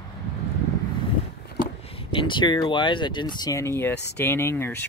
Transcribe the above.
Interior wise, I didn't see any staining or